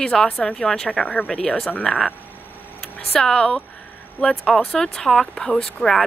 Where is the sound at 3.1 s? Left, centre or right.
Centre.